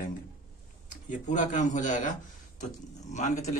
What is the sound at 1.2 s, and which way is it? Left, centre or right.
A man's voice, left.